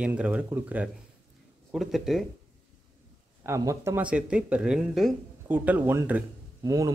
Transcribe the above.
என்கிறவர் கொடுக்குறாரு. கொடுத்துட்டு மொத்தமாக சேர்த்து இப்போ 2 கூட்டல் 1 3.